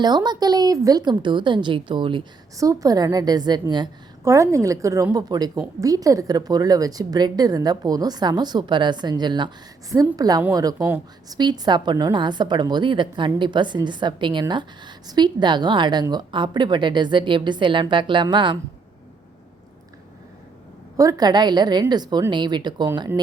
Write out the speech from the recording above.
Hello மக்களே, welcome to Thanjai தோழி. சூப்பரான டெசர்ட்ங்க. குழந்தைங்களுக்கு ரொம்ப பிடிக்கும். வீட்டில் இருக்கிற பொருளை வச்சு ப்ரெட் இருந்தால் போதும், செம சூப்பராக செஞ்சிடலாம். சிம்பிளாகவும் இருக்கும். ஸ்வீட் சாப்பிட்ணுன்னு ஆசைப்படும் போது இதை கண்டிப்பாக செஞ்சு சாப்பிட்டீங்கன்னா ஸ்வீட் தாகம் அடங்கும். அப்படிப்பட்ட டெசர்ட் எப்படி செய்யலான்னு பார்க்கலாமா? ஒரு கடாயில் 2 ஸ்பூன் நெய் விட்டுக்கோங்க.